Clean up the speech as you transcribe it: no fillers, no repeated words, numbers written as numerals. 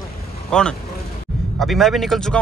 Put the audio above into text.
कौन? अभी मैं भी निकल चुका हूँ।